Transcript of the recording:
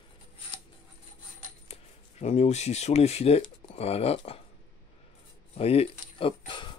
J'en mets aussi sur les filets. Voilà. Vous voyez, hop.